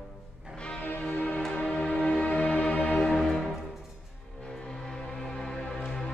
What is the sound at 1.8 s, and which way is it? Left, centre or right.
Music, centre.